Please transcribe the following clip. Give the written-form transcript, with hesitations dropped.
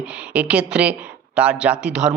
এক্ষেত্রে তার জাতি ধর্ম।